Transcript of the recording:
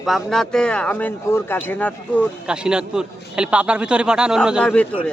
পাবনাতে আমিনপুর, কাশীনাথপুর। কাশীনাথপুর। খালি পাবনার ভিতরে পাঠান, অন্য পাবনার ভিতরে।